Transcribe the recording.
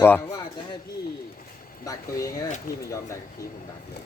ว่าจะให้พี่ดักตัวเองนะพี่ไม่ยอมดักทีผมดักเลย